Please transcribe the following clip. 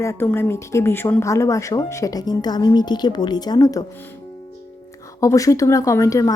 আর তোমরা মিঠিকে ভীষণ ভালোবাসো, সেটা কিন্তু আমি মিঠিকে বলি, জানো তো। অবশ্যই তোমরা কমেন্টের।